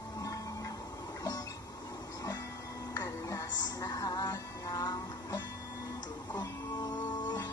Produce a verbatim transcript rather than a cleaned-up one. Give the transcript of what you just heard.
Kalas lahat ng dugo.